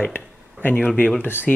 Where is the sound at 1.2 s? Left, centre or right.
Left.